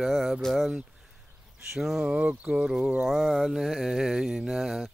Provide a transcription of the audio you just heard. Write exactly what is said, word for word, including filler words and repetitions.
الشكر علينا.